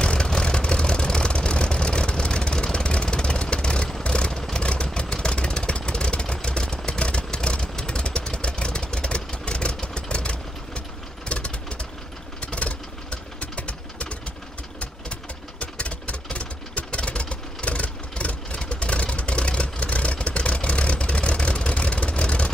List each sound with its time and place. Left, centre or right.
0.0 s vehicle: left
15.6 s vehicle: left